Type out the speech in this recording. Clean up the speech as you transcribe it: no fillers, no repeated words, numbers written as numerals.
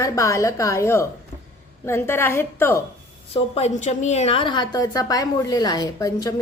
बालकाय. नंतर आहे त, सो पंचमी येणार. हा तचा पाय मोडलेला आहे, पंचमी.